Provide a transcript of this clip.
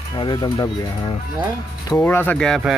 अरे दम दब गया। हाँ थोड़ा सा गैप है।